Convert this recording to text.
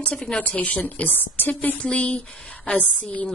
Scientific notation is typically seen.